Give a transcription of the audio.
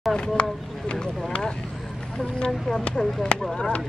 안내 말씀드립니다. 성남 지하철장과.